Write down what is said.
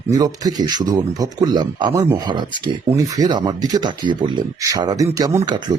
নীরব থেকে শুধু অনুভব করলাম আমার মহারাজকে। উনি ফের আমার দিকে তাকিয়ে বললেন, সারাদিন কেমন কাটলো?